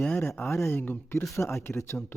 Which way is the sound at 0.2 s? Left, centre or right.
Left.